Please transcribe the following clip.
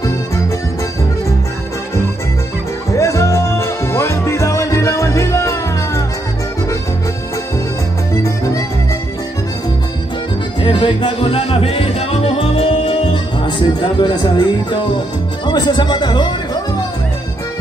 Eso, vueltita, vueltita, vueltita. Espectacular la fiesta, vamos, vamos. Aceptando el asadito. Vamos a zapatadores, vamos.